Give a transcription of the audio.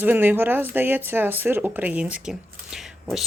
Звенигора, здається, сир український. Ось.